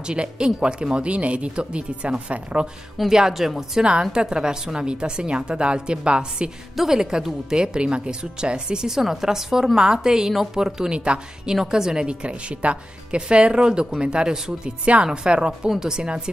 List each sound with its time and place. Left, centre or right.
0.0 s a woman's voice: right
3.1 s speech: centre
3.8 s a woman's voice: right
6.8 s speech: centre
11.5 s a woman's voice: centre